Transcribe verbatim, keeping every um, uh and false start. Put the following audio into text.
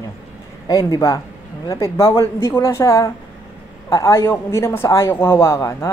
Ayun, di ba? Ang lapit. Bawal, hindi ko lang siya ayaw, hindi naman sa ayaw ko hawakan. Na.